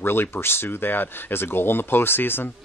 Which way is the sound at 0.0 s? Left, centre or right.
Left.